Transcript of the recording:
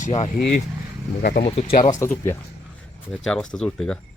आहे. मग आता मग तो 4 वाजता झोपूया. म्हणजे 4 वाजता जुळते का?